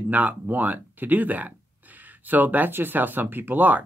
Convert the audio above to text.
Not want to do that. So that's just how some people are.